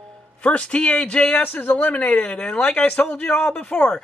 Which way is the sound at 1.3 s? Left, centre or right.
Left.